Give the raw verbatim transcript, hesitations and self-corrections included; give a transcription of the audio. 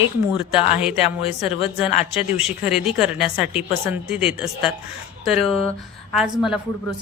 एक मुहूर्त आहे, त्यामुळे सर्वच जण आजच्या दिवशी खरेदी करण्यासाठी पसंती देत असतात. तर अ, आज मला फूड प्रोसेस.